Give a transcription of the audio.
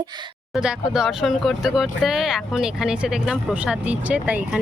তো দেখো দর্শন করতে করতে এখন এখানে এসে দেখলাম প্রসাদ দিচ্ছে, তাই এখানে।